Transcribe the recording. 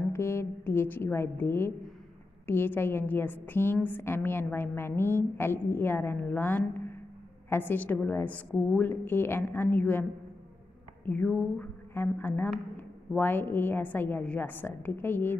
उनके, THEY they, THINGS things, MANY many, LEARN learn, SHOOL school, ANNUM UM Anam, YASIR Yasir, ठीक है। ये।